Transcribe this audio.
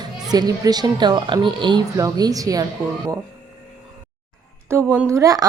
সেলিব্রেশনটাও আমি এই ভ্লগেই শেয়ার করব। তো বন্ধুরা,